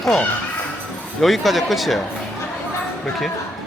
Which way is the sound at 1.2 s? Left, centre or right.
Centre.